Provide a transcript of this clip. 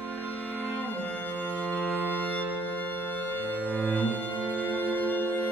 (no speech)